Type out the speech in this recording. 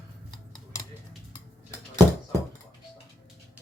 우리 이제 더 이상 싸우지 맙시다.